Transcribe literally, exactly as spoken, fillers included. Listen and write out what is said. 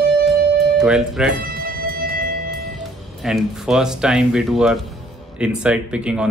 twelfth fret, and first time we do our inside picking on.